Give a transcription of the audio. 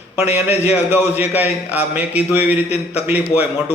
પણ એને જે અગાઉ જે કાંઈ આ મેં કીધું એવી રીતે તકલીફ હોય, મોઢું.